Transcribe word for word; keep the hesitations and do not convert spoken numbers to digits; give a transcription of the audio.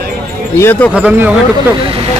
ये तो ख़त्म ही होंगे टुक टुक।